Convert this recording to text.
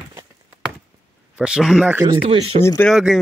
Пошел нахуй, не трогай.